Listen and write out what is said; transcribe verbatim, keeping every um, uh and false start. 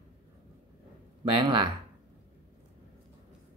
Bán là.